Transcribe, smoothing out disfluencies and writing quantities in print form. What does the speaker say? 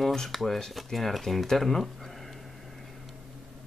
Pues tiene arte interno.